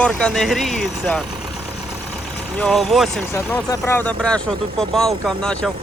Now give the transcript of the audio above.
Горка не гріється. У нього 80. Ну, це правда брешу, тут по балкам почав.